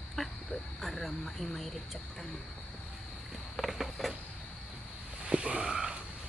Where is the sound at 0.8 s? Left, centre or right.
Centre.